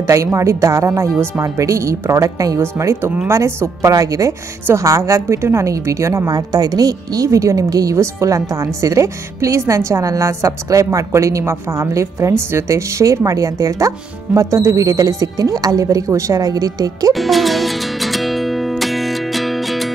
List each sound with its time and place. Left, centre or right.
0.0 s a woman's voice: right
2.6 s a woman's voice: right
17.1 s music: centre